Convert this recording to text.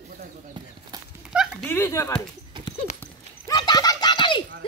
দিবি তো পারি। তাড়াতাড়ি।